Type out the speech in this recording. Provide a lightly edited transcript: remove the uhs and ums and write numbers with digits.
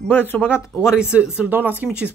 Bă, s-o băgat, oare să-l dau la schimb ce?